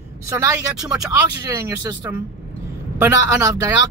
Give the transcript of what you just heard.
So now you got too much oxygen in your system, but not enough dioxide.